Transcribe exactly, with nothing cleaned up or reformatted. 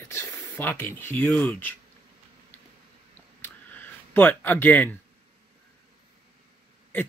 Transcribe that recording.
It's fucking huge. But again, it